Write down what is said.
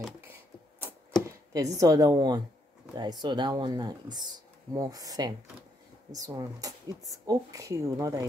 There's this other one that I saw. That one now is more firm. This one, it's okay, not that.